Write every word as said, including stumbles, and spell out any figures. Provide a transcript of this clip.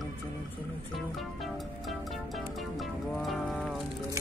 चलो चलो चलो। वाह।